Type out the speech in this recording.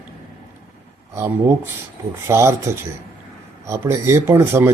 આ મોક્ષ પુરુષાર્થ છે. આપણે એ પણ સમજ.